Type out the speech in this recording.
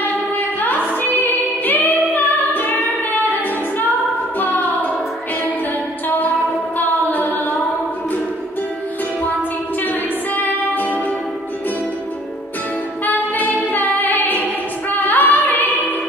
With the sea deep under snow walls in the dark all alone, wanting to be sad and big bang sprouting.